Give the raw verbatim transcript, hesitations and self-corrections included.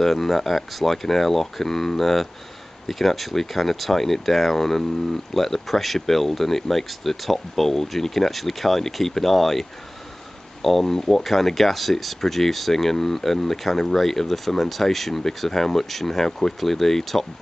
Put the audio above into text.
And that acts like an airlock, and uh, you can actually kind of tighten it down and let the pressure build, and it makes the top bulge, and you can actually kind of keep an eye on what kind of gas it's producing and, and the kind of rate of the fermentation because of how much and how quickly the top